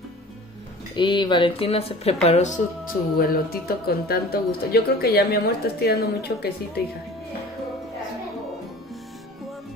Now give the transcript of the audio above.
Y Valentina se preparó su elotito con tanto gusto. Yo creo que ya, mi amor, estás tirando mucho quesito, hija.